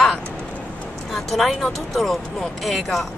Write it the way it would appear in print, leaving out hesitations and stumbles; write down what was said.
隣のトトロの映画。